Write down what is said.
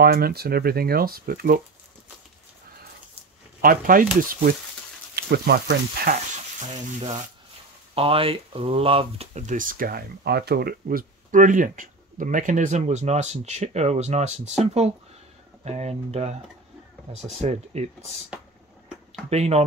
Requirements and everything else. But look, I played this with my friend Pat, and I loved this game. I thought it was brilliant. The mechanism was nice and simple, and as I said, it's been on.